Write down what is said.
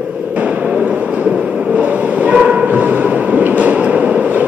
(no speech)